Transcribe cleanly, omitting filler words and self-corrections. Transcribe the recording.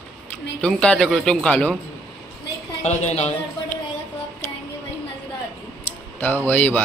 तुम क्या देख लो, तुम खा लो। नहीं खाएंगे, गड़बड़ रहेगा तो आप खाएंगे, वही मजेदार। तो वही बात।